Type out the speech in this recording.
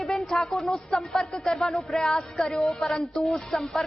ઠાકોરનો સંપર્ક કરવાનો પ્રયાસ કર્યો, પરંતુ સંપર્ક